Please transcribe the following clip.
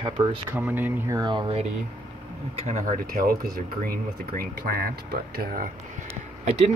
Peppers coming in here already. Kind of hard to tell because they're green with the green plant, but I didn't